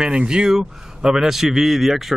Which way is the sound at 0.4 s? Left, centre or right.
Centre.